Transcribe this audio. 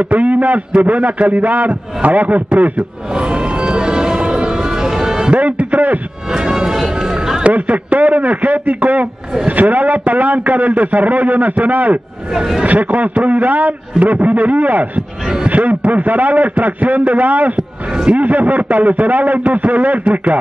Proteínas de buena calidad a bajos precios. 23. El sector energético será la palanca del desarrollo nacional. Se construirán refinerías, se impulsará la extracción de gas y se fortalecerá la industria eléctrica.